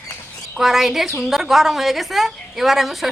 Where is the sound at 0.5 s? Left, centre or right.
Centre.